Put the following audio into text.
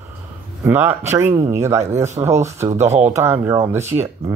Not training you like they're supposed to the whole time you're on the ship.